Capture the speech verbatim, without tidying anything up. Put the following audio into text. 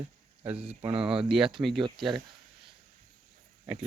આજ પણ દી આથમી ગયો અત્યારે. એટલે.